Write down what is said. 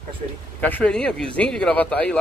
Cachoeirinha. Cachoeirinha, vizinho de Gravataí lá.